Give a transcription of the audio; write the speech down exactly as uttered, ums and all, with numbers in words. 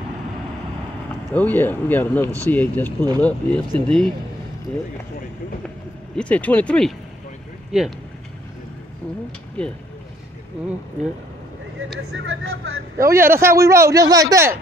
Oh yeah, we got another C eight just pulled up. Yes, indeed. Yeah. You said twenty-three. twenty-three? Yeah. Mm-hmm. Yeah. Mm-hmm. Yeah. Yeah, that's it right there, baby. Oh yeah, that's how we roll, just like that.